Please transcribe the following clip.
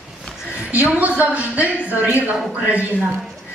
Йому завжди зоріла Україна.